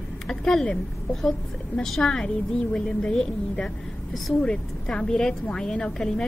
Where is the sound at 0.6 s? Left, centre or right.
Centre.